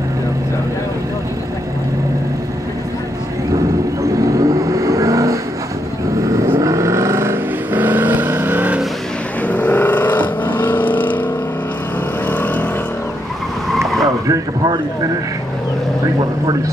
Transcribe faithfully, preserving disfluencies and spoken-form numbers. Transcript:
So Jacob Hardy finished, I think with a forty.